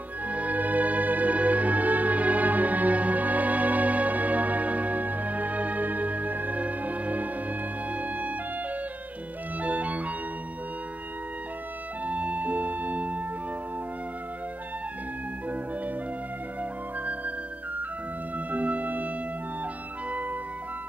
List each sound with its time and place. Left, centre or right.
0.3 s music: right
9.6 s organ: right
12.0 s organ: right
17.0 s flute: right
18.5 s music: right